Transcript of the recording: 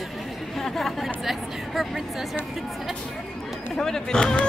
Her princess, her princess, her princess. That would have been.